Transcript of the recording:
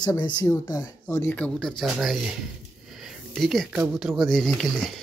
सब ऐसे ही होता है। और ये कबूतर चारा है ये, ठीक है, कबूतरों को देने के लिए।